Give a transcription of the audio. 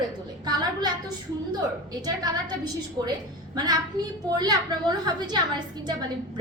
তোলে। কালারগুলো এত সুন্দর, এটার কালারটা বিশেষ করে মানে আপনি পরলে আপনার মনে হবে যে আমার স্কিনটা মানে।